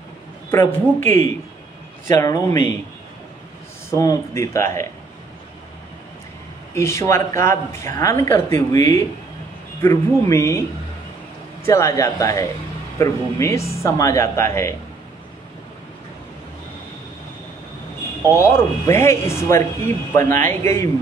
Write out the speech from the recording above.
प्रभु के चरणों में सौंप देता है। ईश्वर का ध्यान करते हुए प्रभु में चला जाता है, प्रभु में समा जाता है और वह ईश्वर की बनाई गई।